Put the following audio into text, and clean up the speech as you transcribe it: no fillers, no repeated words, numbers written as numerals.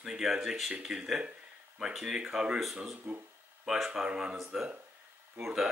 Gelecek şekilde makineyi kavruyorsunuz. Bu baş parmağınızda burada.